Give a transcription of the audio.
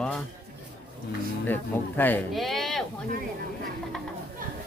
เลขหกไทย แล้วหัวอยู่